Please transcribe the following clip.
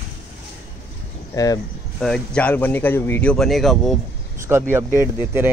जाल बनने का जो वीडियो बनेगा वो उसका भी अपडेट देते रहेंगे।